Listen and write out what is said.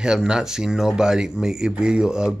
Have not seen nobody make a video of.